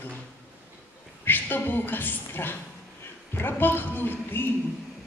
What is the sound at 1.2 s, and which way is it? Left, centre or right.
A woman's voice, left.